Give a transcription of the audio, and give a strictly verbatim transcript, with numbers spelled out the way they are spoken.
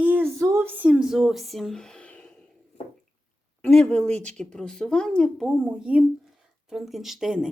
І зовсім зовсім невеличке просування по моїм франкенштейникам.